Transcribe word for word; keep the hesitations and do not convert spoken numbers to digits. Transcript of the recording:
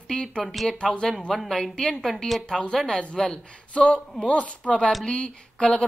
twenty eight thousand one ninety and twenty eight thousand as well. So most probably कल अगर।